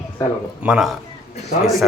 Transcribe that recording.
మన శ్రీ.